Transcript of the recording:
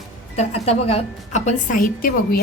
तर आता बघा, आपण साहित्य बघूया.